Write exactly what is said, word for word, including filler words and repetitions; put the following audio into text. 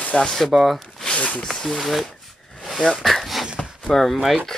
Basketball, everything's sealed, right? Yep. For Mike.